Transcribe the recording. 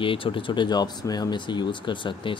ये छोटे छोटे जॉब्स में हम इसे यूज़ कर सकते हैं।